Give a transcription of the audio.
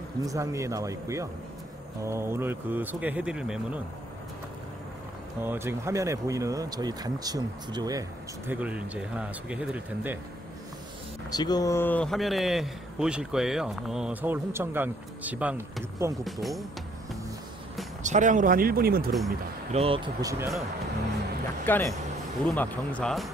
동상리에 나와 있고요. 오늘 그 소개해드릴 매물은 지금 화면에 보이는 저희 단층 구조의 주택을 이제 하나 소개해드릴 텐데, 지금 화면에 보이실 거예요. 서울 홍천강 지방 6번 국도 차량으로 한 1분이면 들어옵니다. 이렇게 보시면은 약간의 오르막 경사.